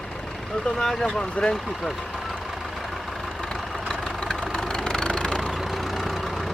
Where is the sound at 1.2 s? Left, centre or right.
Left.